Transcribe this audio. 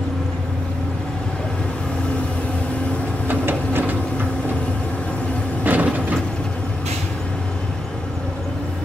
(no speech)